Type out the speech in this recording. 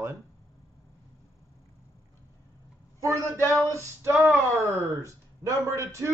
For the Dallas Stars, number to